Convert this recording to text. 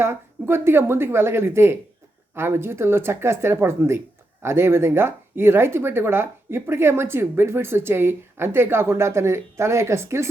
ఇంకొద్దిగా ముందుకు వెళ్ళగలిగితే ఆమె జీవితంలో చక్కగా స్థిరపడుతుంది. అదేవిధంగా ఈ రైతు బిడ్డ కూడా ఇప్పటికే మంచి బెనిఫిట్స్ వచ్చాయి. అంతేకాకుండా తన యొక్క స్కిల్స్.